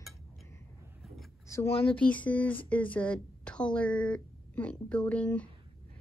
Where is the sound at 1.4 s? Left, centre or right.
Centre.